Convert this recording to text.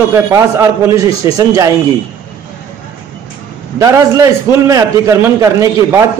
के पास और police station जाएंगी। दरअसल स्कूल में अतिक्रमण करने की बात।